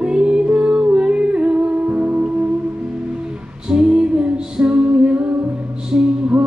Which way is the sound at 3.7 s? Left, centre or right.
Right.